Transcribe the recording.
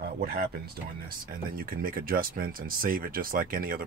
what happens during this, and then you can make adjustments and save it just like any other